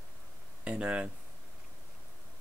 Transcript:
En.